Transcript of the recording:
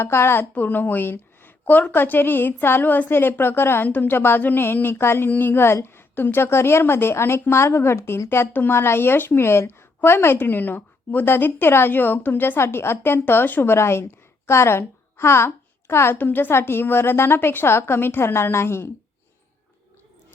काळात पूर्ण होईल. कोर्ट कचेरीत चालू असलेले प्रकरण तुमच्या बाजूने निकाली निघल. तुमच्या करिअरमध्ये अनेक मार्ग घडतील, त्यात तुम्हाला यश मिळेल. होय मैत्रिणींनो, बुधादित्य राजयोग तुमच्यासाठी अत्यंत शुभ राहील, कारण हा काळ तुमच्यासाठी वरदानापेक्षा कमी ठरणार नाही.